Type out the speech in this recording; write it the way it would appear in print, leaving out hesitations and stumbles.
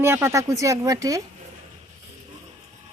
ধনিয়া পাতা কুচি এক বাটি।